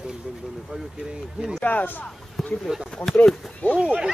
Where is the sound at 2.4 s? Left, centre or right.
Centre.